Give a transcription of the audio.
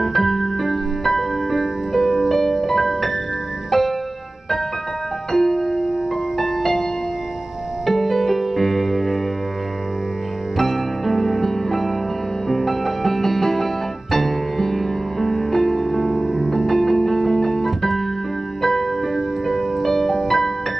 (no speech)